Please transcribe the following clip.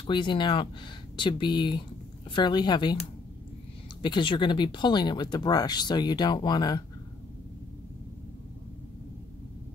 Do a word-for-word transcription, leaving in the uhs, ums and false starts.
Squeezing out to be fairly heavy because you're gonna be pulling it with the brush, so you don't wanna.